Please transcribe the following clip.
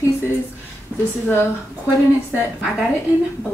Pieces. This is a coordinate set. I got it in